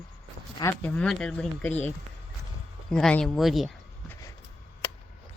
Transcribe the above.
આપણે મોટર બંધ કરીએ. અહીંયા બોલીએ.